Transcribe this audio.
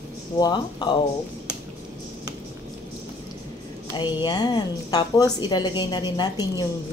Wow! Ayan. Tapos, ilalagay na rin natin yung